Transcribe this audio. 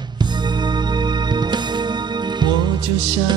我就像。